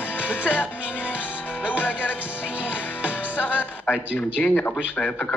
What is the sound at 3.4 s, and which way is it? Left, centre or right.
Speech, left.